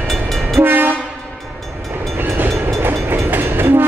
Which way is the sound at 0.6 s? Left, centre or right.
Right.